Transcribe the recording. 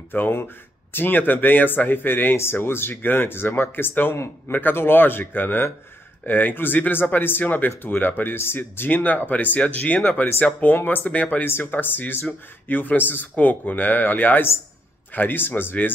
Então, tinha também essa referência, os gigantes, é uma questão mercadológica, né? Inclusive, eles apareciam na abertura, aparecia Dina, aparecia a Pomba, mas também aparecia o Tarcísio e o Francisco Cuoco, né? Aliás, raríssimas vezes.